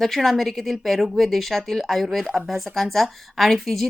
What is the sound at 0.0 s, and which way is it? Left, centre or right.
Speech, centre.